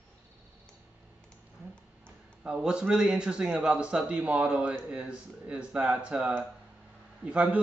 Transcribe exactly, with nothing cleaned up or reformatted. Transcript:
Uh, what's really interesting about the sub D model is, is that uh, if I'm doing